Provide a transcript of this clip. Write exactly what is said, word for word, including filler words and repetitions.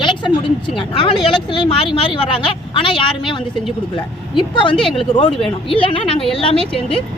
Election முடிஞ்சுச்சுங்க. நாலு எலெக்ஷன்லையும் மாறி மாறி வர்றாங்க. ஆனால் யாருமே வந்து செஞ்சு கொடுக்கல. இப்போ வந்து எங்களுக்கு ரோடு வேணும். இல்லைன்னா நாங்கள் எல்லாமே சேர்ந்து.